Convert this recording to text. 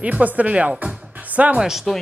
И пострелял. Самое, что